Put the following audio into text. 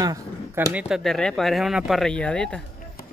Carnitas de res, parece una parrilladita.